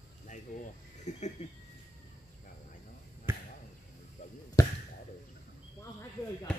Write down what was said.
Này thua. Nào lại nó chuẩn bỏ được. Quá phải chơi trời.